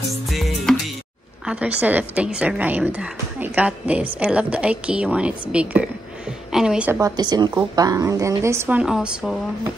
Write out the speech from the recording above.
Other set of things arrived. I got this. I love the IKEA one. It's bigger. Anyways, I bought this in Coupang. And then this one also.